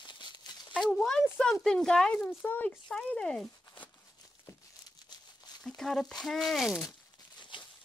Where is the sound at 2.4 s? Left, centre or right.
Left.